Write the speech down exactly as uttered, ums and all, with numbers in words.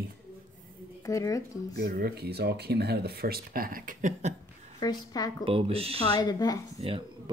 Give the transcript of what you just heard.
Good rookies. Good rookies. All came out of the first pack. First pack Bobish. Was probably the best. Yep.